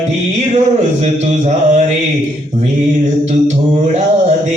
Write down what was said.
रोज तुझा रे वेळ तू थोडा दे.